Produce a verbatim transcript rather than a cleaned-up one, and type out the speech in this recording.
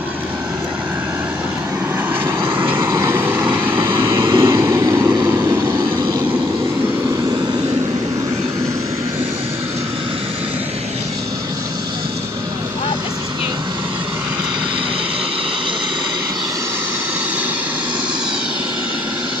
Uh, this is cute.